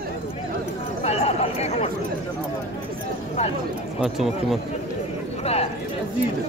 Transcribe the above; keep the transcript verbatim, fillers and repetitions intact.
هانتوما كيما.